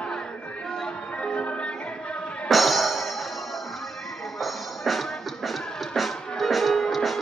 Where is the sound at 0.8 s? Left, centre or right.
Left.